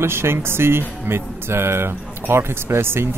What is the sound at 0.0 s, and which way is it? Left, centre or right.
Speech, right.